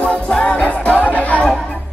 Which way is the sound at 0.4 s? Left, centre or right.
Left.